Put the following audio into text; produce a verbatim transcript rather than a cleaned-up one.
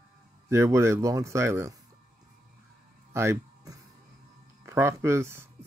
There was a long silence. I prosperous.